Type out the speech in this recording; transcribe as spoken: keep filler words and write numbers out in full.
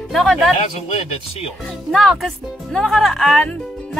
It No, that has a lid that seals. No, cause no nakaraan,